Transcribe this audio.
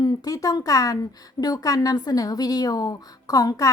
ที่ต้องการดูการนำเสนอวิดีโอของการ